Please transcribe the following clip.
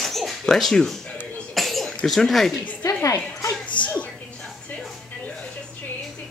Bless you. Gesundheit. Gesundheit.